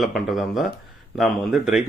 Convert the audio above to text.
பண்ணுறதா இருந்தால் நாம் வந்து ட்ரை.